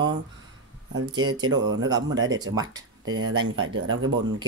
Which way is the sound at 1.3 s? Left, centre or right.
Centre.